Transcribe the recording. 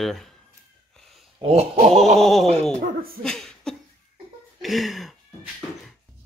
Oh, perfect.